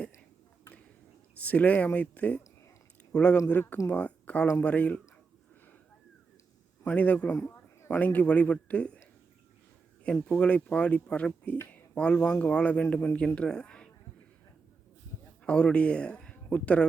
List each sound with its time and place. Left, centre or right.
1.4 s speech: left
6.8 s speech: left
7.4 s a sound: left
7.9 s speech: left
10.2 s speech: centre
15.4 s speech: centre